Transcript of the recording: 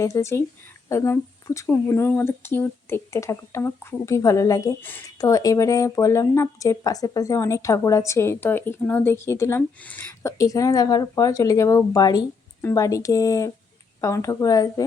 এসেছি। একদম পুচকু বুনুর মতো কিউট দেখতে ঠাকুরটা, আমার খুবই ভালো লাগে। তো এবারে বললাম না যে পাশে পাশে অনেক ঠাকুর আছে, তো এখানেও দেখিয়ে দিলাম। তো এখানে দেখার পর চলে যাব বাড়ি। বাড়ি গিয়ে বামুন ঠাকুর আসবে।